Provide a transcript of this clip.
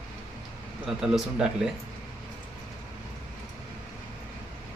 तर आता लसूण टाकले.